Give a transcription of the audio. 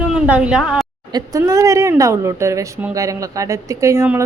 ഒന്നും ഉണ്ടാവില്ല, എത്തുന്നത് വരെ ഉണ്ടാവുള്ളൂ കേട്ടോ ഒരു വിഷമവും കാര്യങ്ങളൊക്കെ. അവിടെ എത്തിക്കഴിഞ്ഞാൽ നമ്മൾ.